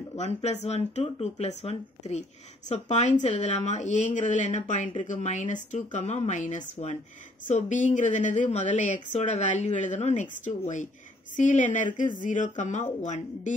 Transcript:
1 plus 1 2, 2 plus 1 3. So points எழுதலாமா? ஏங்கிறதுல என்ன point இருக்கு? -2 comma -1. So பிங்கிறது என்னது? முதல்ல எக்ஸோட வேல்யூ எழுதணும், நெக்ஸ்ட் ஒய். சியில் என்ன இருக்கு? 0 comma 1. D.